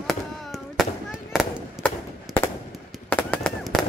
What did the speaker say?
Wow, het is fijn.